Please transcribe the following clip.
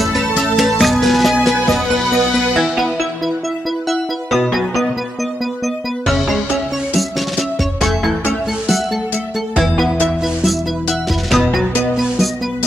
(no speech)